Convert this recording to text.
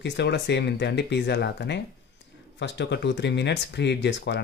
కుకీస్లో కూడా సేమ్ ఇంతే అండి, పిజ్జా లాగానే ఫస్ట్ ఒక 2-3 minutes pre heat చేసుకోవాలి.